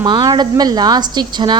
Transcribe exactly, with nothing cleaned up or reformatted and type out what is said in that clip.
ಮಾಡಿದ್ಮೇಲೆ ಲಾಸ್ಟಿಗೆ ಚೆನ್ನಾಗಿ.